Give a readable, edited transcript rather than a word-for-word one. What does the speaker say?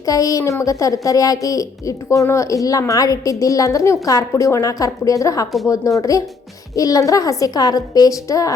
ಕಾಯಿ ನಿಮ್ಗೆ ತರ್ತರಿಯಾಗಿ ಇಟ್ಕೊಂಡು ಇಲ್ಲ ಮಾಡಿಟ್ಟಿದ್ದಿಲ್ಲ ಅಂದ್ರೆ ನೀವು ಖಾರ ಪುಡಿ, ಒಣ ಖಾರ ಪುಡಿ ಆದರೂ ಹಾಕೋಬೋದು ನೋಡ್ರಿ. ಇಲ್ಲಂದ್ರೆ ಹಸಿ ಖಾರದ ಪೇಸ್ಟ್.